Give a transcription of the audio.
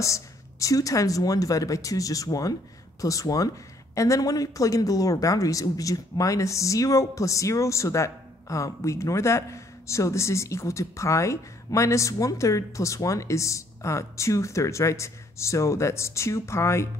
2 times 1 divided by 2 is just 1, plus 1. And then when we plug in the lower boundaries, it would be just minus 0 plus 0, so that we ignore that. So this is equal to pi minus 1/3 plus 1 is 2/3, right? So that's 2 pi.